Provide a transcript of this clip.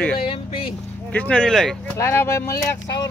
MP. किसने दिलाई? लाराभाई मलिक।